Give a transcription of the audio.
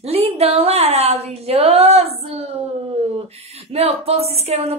Lindão, maravilhoso! Meu povo, se inscreva no